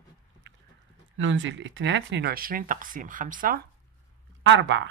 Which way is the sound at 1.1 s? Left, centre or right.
Right.